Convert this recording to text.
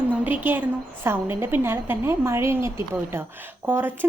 വന്നുകൊണ്ടിരിക്കുകയായിരുന്നു. സൗണ്ടിന്റെ പിന്നാലെ തന്നെ മഴയും എത്തിപ്പോയിട്ടോ. കുറച്ച്.